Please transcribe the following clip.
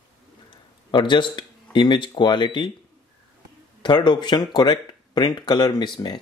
Adjust image quality. Third option, correct print color mismatch.